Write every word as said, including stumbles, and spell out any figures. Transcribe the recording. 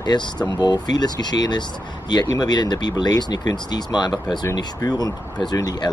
Ist und wo vieles geschehen ist, die ihr immer wieder in der Bibel lesen. Ihr könnt es diesmal einfach persönlich spüren, persönlich erleben.